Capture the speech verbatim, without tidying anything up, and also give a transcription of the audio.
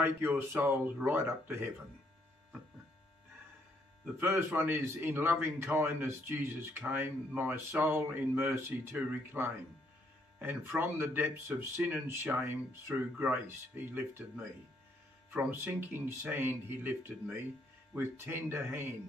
Take your souls right up to heaven. The first one is, in loving kindness Jesus came, my soul in mercy to reclaim. And from the depths of sin and shame, through grace he lifted me. From sinking sand he lifted me, with tender hand.